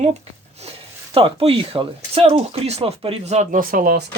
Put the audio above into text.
Кнопки. Так, поїхали. Це рух крісла вперед-зад на салазках.